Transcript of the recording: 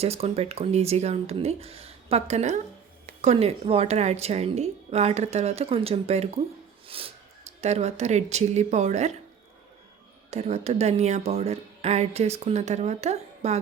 చేసుకొని పెట్టుకోండి, ఈజీగా ఉంటుంది. పక్కన కొన్ని వాటర్ యాడ్ చేయండి. వాటర్ తర్వాత కొంచెం పెరుగు, తర్వాత red chilli powder, తర్వాత ధనియా పౌడర్ యాడ్ చేసుకున్న తర్వాత బాగా.